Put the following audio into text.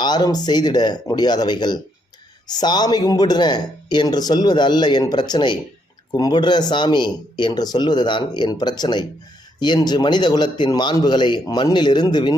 யாரும் செய்திட முடியாதவைகள். சாமி கும்பிடுறேன் என்று சொல்வது அல்ல என் பிரச்சனை, கும்பிடுற சாமி என்று சொல்வதுதான் என் பிரச்சனை என்று மனித குலத்தின் மாண்புகளை மண்ணிலிருந்து.